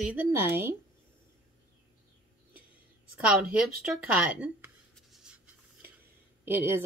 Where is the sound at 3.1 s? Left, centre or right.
Centre.